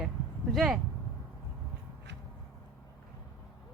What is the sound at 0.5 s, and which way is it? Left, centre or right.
Speech, centre.